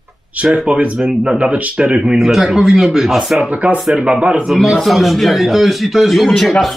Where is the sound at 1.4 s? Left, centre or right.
Right.